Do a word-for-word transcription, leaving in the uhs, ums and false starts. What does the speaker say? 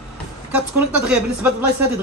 كتكون دغيا بالنسبة للبلايص هذه.